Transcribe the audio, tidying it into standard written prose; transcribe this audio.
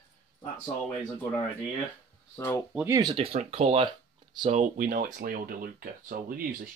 That's always a good idea. So we'll use a different colour so we know it's Leo DeLuca. So we'll use this